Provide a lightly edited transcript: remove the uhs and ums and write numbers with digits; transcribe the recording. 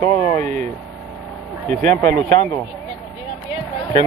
Todo y siempre luchando. Que